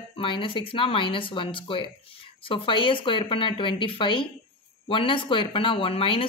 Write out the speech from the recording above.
Minus சிக்ஸ்னால் minus one square. So ஃபைவை square பண்ணால் 25, ஒன்னை ஸ்கொயர் பண்ணால் ஒன், மைனஸ்.